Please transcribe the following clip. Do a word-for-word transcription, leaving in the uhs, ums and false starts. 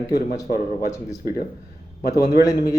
Thank you very much for watching this video. ಮತ್ತು ಒಂದು ವೇಳೆ ನಿಮಗೆ.